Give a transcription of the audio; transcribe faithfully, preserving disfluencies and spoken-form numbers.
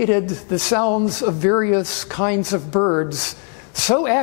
The sounds of various kinds of birds so